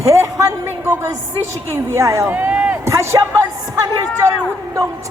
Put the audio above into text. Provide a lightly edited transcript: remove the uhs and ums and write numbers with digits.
대한민국을 쓰시기 위하여 다시 한번 3.1절 운동.